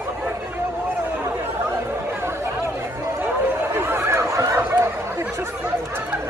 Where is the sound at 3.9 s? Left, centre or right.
Right.